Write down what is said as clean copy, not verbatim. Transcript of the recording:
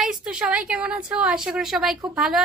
তো সবাই কেমন আছো? আশা করি সবাই খুব ভালো।